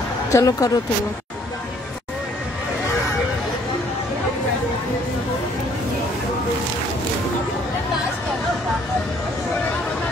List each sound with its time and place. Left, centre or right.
0.3 s speech: left